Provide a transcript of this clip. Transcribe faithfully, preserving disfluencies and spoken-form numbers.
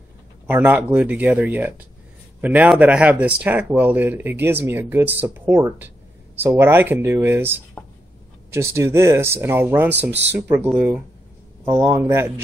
are not glued together yet. But now that I have this tack welded, it gives me a good support. So what I can do is just do this, and I'll run some super glue along that.